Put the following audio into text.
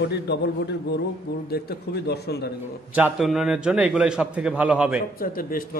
Double বডির গরু, গরু দেখতে খুবই দর্শনদারি গরু। জাত উন্নয়নের জন্য এগুলাই সব থেকে ভালো হবে, সবচাইতে বেস্ট।